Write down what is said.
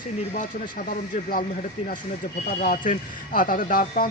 সেই নির্বাচনে সাধারণ যে লালমনিরহাটের 3 আসনের যে ভোটাররা আছেন তাদের দ্বারপ্রান্ত।